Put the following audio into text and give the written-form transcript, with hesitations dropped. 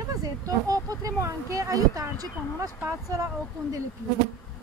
Vasetto o potremo anche aiutarci con una spazzola o con delle piume.